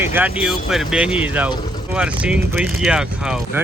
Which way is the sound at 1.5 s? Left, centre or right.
Centre.